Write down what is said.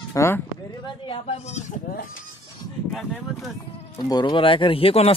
हा, बरोबर आहे. खरं हे कोणा?